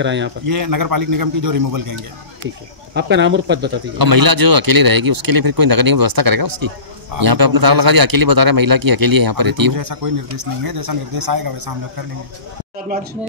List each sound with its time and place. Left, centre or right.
0.0 s speech: right
0.6 s a man's voice: right
2.9 s speech: right
4.0 s a man's voice: right